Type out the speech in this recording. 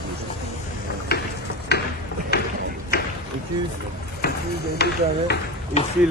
250 tane işçiyle.